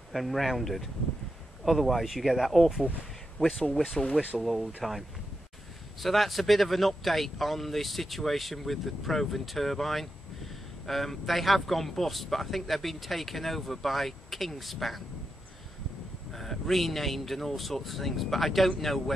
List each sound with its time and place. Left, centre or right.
0.1 s speech: centre
3.3 s speech: centre
3.7 s speech: centre
5.9 s speech: centre
16.3 s speech: centre